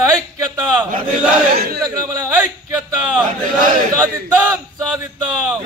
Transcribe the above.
ఐక్యత, గ్రామాల ఐక్యత, సాధిద్దాం సాధిద్దాం.